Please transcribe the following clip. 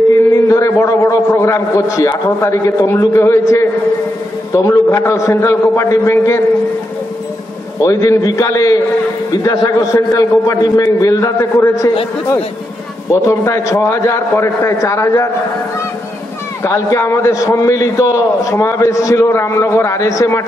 3 দিন ধরে বড় বড় প্রোগ্রাম করছি। 18 তারিখে তমলুকে হয়েছে, তমলুক ঘাটাল সেন্ট্রাল কোঅপারেটিভ ব্যাংকের। ওই দিন বিকালে বিদ্যাসাগর central cooperative bank বেলদাতে করেছে। প্রথমটায় 6,000, পরেরটায় 4,000। কালকে আমাদের সম্মিলিত সমাবেশ ছিল রামনগর RSA মাঠে।